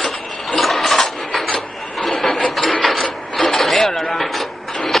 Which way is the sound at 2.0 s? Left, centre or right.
Centre.